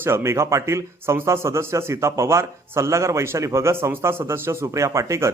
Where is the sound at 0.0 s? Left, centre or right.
Right.